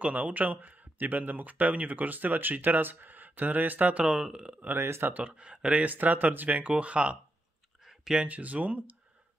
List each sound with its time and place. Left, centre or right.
0.0 s speech: right
3.9 s speech: right
4.7 s speech: right
5.3 s speech: right
5.9 s speech: right
6.8 s speech: right
7.8 s a sound: centre
8.3 s speech: right